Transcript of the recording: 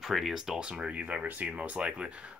Prettiest dulcimer you've ever seen, most likely.